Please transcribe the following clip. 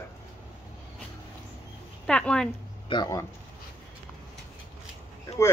That one. That one. It works.